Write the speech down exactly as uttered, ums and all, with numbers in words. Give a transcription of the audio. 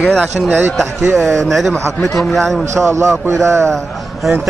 جايين عشان نعيد التحقيق، نعيد محاكمتهم يعني، وان شاء الله كل ده هينتهي.